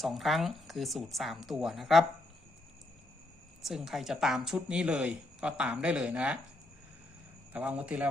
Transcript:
2 ครั้งคือสูตร 3 ตัวนะครับ ซึ่งใครจะตามชุดนี้เลยก็ตามได้เลยนะ แต่ว่างวดที่แล้ว